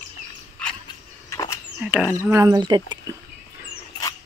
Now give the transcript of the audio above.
കേട്ടോ, നമ്മളമ്പലത്തെത്തി.